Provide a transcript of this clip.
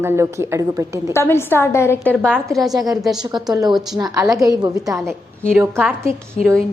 రంగంలోకి అడుగుపెట్టింది. తమిళ star director Bharathiraja గారి దర్శకత్వంలో వచ్చిన అలగై ఒవితాలై హీరో కార్తిక్, హీరోయిన్